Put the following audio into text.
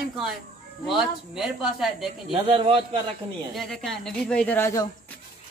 कहाँ है? वॉच मेरे पास है, देखें जी। नजर वॉच पर रखनी है। ये देखें, नवीद भाई इधर आ जाओ।